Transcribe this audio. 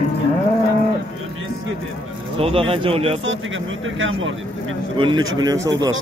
Savdo qancha bo'lyapti? Motor kam bor deydi. 13 million savdosi.